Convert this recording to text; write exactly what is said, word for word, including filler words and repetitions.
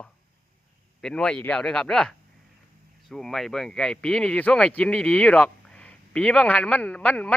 เป็นหน่วยอีกแล้วเด้อครับเด้อ สู้ไม่เบิ่งไก่ปีนี้สิส่งให้กินดีๆอยู่ดอก ปีบางหันมันมันมัน